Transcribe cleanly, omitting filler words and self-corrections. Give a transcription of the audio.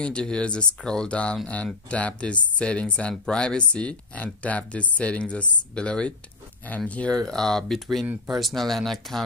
Into here, just scroll down and tap this settings and privacy and tap this settings just below it. And here between personal and account,